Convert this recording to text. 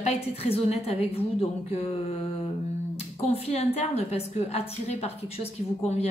Pas été très honnête avec vous, donc conflit interne parce que attiré par quelque chose qui vous convient.